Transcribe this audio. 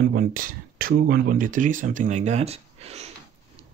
1.2, 1.3, something like that.